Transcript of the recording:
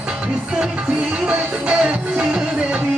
விஸ்வமிச்சிறங்க.